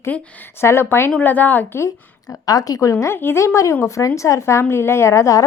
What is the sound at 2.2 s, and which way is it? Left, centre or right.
Speech, left.